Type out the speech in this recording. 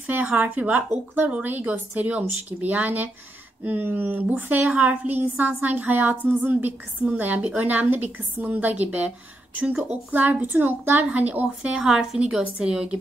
F harfi var. Oklar orayı gösteriyormuş gibi. Yani bu F harfli insan sanki hayatınızın bir kısmında, yani bir önemli bir kısmında gibi. Çünkü oklar, bütün oklar hani o F harfini gösteriyor gibi.